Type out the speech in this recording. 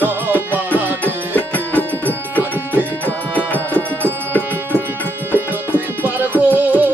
পারে কেউ পারিবে না। পার।